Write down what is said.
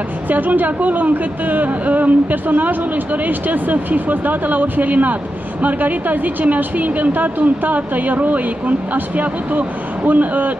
Se ajunge acolo încât personajul își dorește să fi fost dată la orfelinat. Margarita zice, mi-aș fi inventat un tată eroic, aș fi avut un